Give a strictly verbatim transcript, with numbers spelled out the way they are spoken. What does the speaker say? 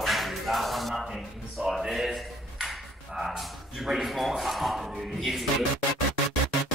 That one, nothing inside there. Um, You bring smaller. Come up and do this.